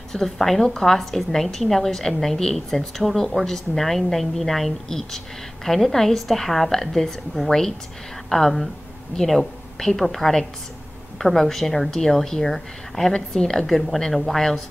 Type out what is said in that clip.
So the final cost is $19.98 total, or just $9.99 each. Kind of nice to have this great, you know, paper products promotion or deal here. I haven't seen a good one in a while, so